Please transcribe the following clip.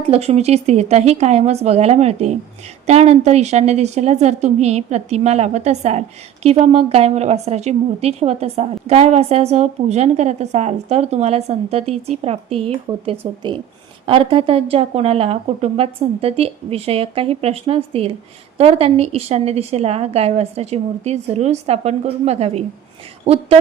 लक्ष्मीची स्थिरताही कायमच बघायला मिळते. त्यानंतर ईशान्य दिशेला जर तुम्ही प्रतिमा लावत असाल किंवा मग गाय वासराची मूर्ती ठेवत असाल, गाय वासराचं पूजन करत असाल तर तुम्हाला संततीची प्राप्ती होतेच होते. अर्थातच ज्या कोणाला कुटुंबात संतती विषयक काही प्रश्न असतील तर त्यांनी ईशान्य दिशेला गाय वासराची मूर्ती जरूर स्थापन करून बघावी. उत्तर.